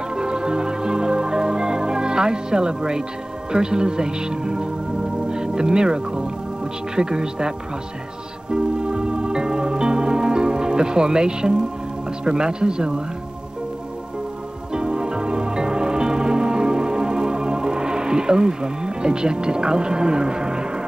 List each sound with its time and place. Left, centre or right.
0.1 s music: right
3.5 s speech: right
8.5 s music: right
12.3 s speech: right
14.7 s music: right